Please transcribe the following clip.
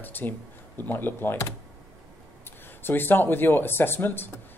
Team might look like. So we start with your assessment.